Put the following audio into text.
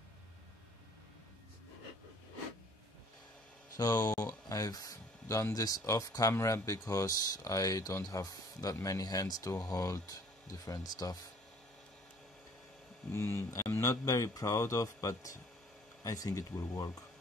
So I've done this off camera because I don't have that many hands to hold different stuff. I'm not very proud of, but I think it will work.